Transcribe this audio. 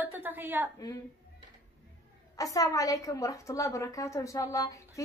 Daawwattoota kiyya. Assalaamu alaikum warahmatullahi wabarakatuh. Inshallah.